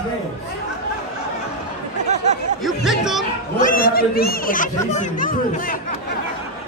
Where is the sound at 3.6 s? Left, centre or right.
Left.